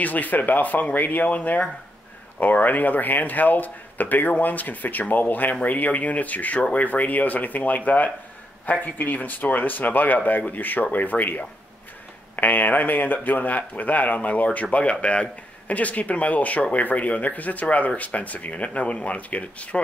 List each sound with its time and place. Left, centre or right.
0.0 s speech: left